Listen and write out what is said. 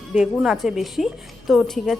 বেগুন আছে বেশি, তো ঠিক আছে।